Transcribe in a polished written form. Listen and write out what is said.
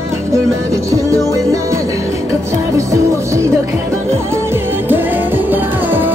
널 마주친 후에 난 걷잡을 수 없이 더 갈망하게 되는 걸.